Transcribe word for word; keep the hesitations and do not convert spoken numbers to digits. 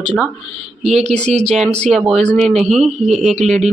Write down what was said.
ये किसी जेंट्स या बॉयज ने नहीं, ये एक लेडी।